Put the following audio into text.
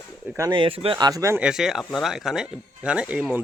এখানে আসবেন, এসে আপনারা এখানে এই মন্দির।